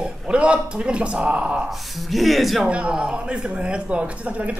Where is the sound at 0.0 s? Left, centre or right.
Centre.